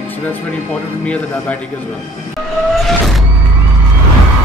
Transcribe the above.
So that's very important for me as a diabetic as well.